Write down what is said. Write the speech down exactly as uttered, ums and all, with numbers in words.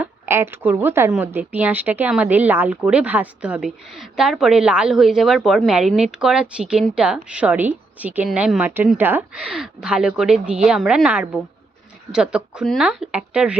Add করব। তার মধ্যে পেঁয়াজটাকে আমাদের লাল করে ভাজতে হবে। তারপরে লাল হয়ে যাওয়ার পর ম্যারিনেট করা চিকেনটা, সরি চিকেন নয়, মাটনটা ভালো করে দিয়ে আমরা নাড়ব যতক্ষণ না একটা।